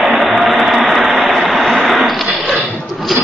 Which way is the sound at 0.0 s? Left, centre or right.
Centre.